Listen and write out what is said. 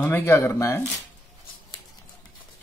हमें क्या करना है?